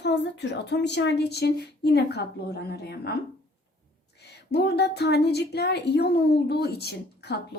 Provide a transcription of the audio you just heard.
Fazla tür atom içerdiği için yine katlı oran arayamam. Burada tanecikler iyon olduğu için katlı